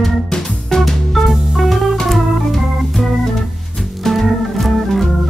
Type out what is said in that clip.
(no speech)